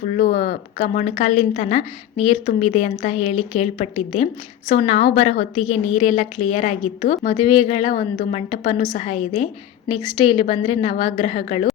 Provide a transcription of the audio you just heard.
Full ಮೊಣಕಾಲಿನ ತನ ನೀರು ತುಂಬಿದೆ ಅಂತ ಹೇಳಿ ಕೇಳ್ಪಟ್ಟಿದ್ದೆ. ಸೊ ನಾವು ಬರೋ ಹೊತ್ತಿಗೆ ನೀರೆಲ್ಲ ಕ್ಲಿಯರ್ ಆಗಿತ್ತು. ಮದುವೆಗಳ ಒಂದು ಮಂಟಪನೂ ಸಹ ಇದೆ. ನೆಕ್ಸ್ಟ್ ಇಲ್ಲಿ ಬಂದರೆ ನವಗ್ರಹಗಳು.